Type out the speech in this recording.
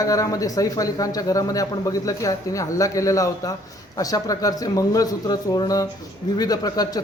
घरामध्ये, सैफ अली खानच्या घरामध्ये आपण बघितलं की तिने हल्ला केलेला होता. अशा प्रकारचे मंगळसूत्र चोरणं, विविध प्रकारचे.